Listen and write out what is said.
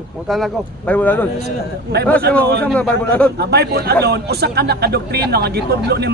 Munta na ko, Bible alone. Bible alone. Usam na Bible alone. Ang Bible alone usa ka na ka doktrina nga gitudlo ni.